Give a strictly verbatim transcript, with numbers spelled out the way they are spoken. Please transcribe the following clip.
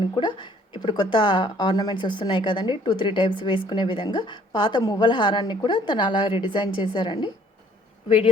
కూడా ఇప్పుడు కొత్త ఆర్నమెంట్స్ వస్తున్నాయి కదండి, two three types వేసుకునే విధంగా పాత మువ్వల హారాన్ని కూడా తను అలా రిడిజైన్ చేశారండి. వీడియో.